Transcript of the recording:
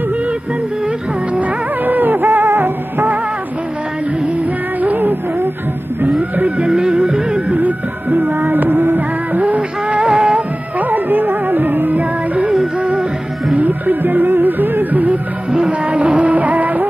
ही संदेशा लाई है, ओ दिवाली आई है, दीप जलेंगे दीप, दिवाली आई है, ओ दिवाली आई है, दीप जलेंगे दीप, दिवाली आई।